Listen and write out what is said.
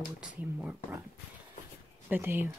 I would say more brown. But they